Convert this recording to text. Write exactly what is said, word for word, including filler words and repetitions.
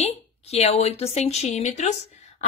que é oito centímetros.